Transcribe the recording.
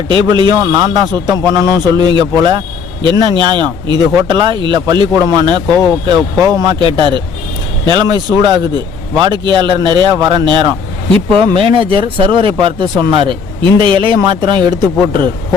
டேபிளையும் நான் தான் சுத்தம் பண்ணணும்னு சொல்லுவீங்க போல, என்ன நியாயம்? இது ஹோட்டலா இல்லை பள்ளிக்கூடமான்னு கோவமாக கேட்டார். நிலைமை சூடாகுது. வாடிக்கையாளர் நிறையா வர நேரம். இப்போ மேனேஜர் சர்வரை பார்த்து சொன்னார், இந்த இலையை மாத்திரம் எடுத்து போட்டுரு.